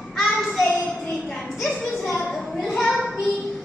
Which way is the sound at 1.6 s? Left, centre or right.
Centre.